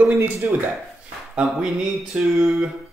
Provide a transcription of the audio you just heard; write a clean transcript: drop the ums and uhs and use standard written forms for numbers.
What do we need to do with that? We need to